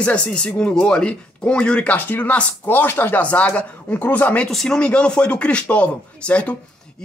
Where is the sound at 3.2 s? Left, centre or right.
Centre.